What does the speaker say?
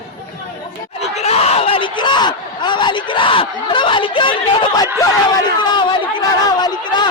വലിക്കടാ, വലിക്കടാ, വലിക്കടാ, വലിക്കടാ, പറ്റുമോ? വലിക്കടാ, വലിക്കടാ, വലിക്കടാ.